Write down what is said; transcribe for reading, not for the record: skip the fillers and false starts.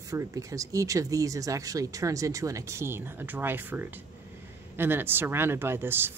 Fruit, because each of these is actually turns into an achene, a dry fruit. And then it's surrounded by this